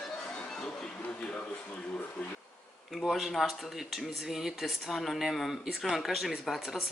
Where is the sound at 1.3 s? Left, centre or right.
Left.